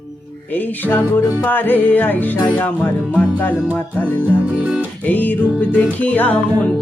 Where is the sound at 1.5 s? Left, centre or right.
Left.